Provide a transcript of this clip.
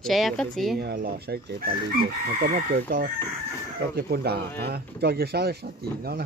Tsev koj txiv. Los saib tsev tas li ces koj muab tsaws tso kiag puag nram, tso kiag sab tim no na.